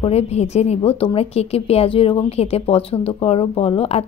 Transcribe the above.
করে ভেজে নিব। তোমরা কে কে পেঁয়াজু এরকম খেতে পছন্দ করো বলো। আর